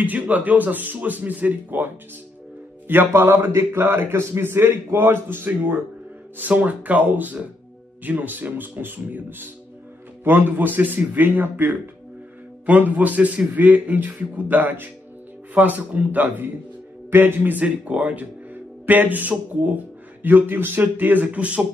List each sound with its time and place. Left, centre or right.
0.0 s speech: right
3.1 s a man's voice: right